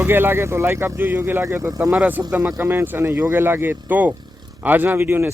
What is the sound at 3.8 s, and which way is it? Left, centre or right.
Speech, right.